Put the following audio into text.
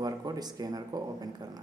Code scanner को open करना।